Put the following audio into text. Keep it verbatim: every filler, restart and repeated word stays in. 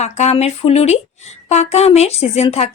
পাকা আমের ফুলুরি। পাকা আমের সিজন থাকতে।